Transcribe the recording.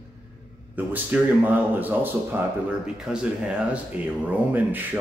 The Wisteria model is also popular because it has a Roman